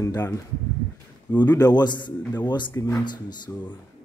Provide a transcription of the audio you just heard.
Done. We will do the wall skimming too, so.